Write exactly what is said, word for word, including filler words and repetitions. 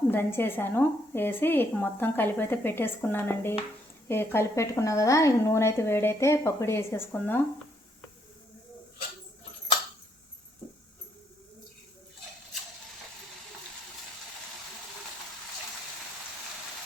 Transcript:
దంచేసాను. వేసి ఇక మొత్తం కలిపి అయితే పెట్టేసుకున్నానండి. కలిపి పెట్టుకున్నా కదా, ఇక నూనె అయితే వేడైతే పకోడీ వేసేసుకుందాం.